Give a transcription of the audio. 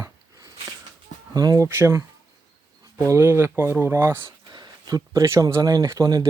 Ну, в общем, полили пару раз. Тут причому за нею ніхто не дивився.